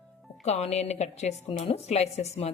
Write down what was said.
ఒక్క ఆనియన్ని కట్ చేసుకున్నాను స్లైసెస్.